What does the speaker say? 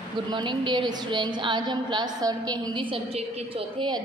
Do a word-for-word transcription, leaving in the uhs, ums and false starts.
Good morning dear students, आज हम class third के हिंदी सब्जेक्ट के चौथे।